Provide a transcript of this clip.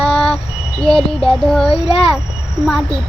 এরিডা ধইরা মাটি।